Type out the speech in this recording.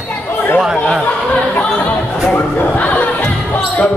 Why?